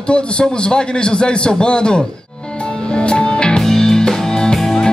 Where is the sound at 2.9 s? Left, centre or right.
Centre.